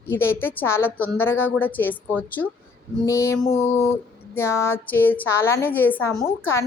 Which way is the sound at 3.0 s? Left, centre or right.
Centre.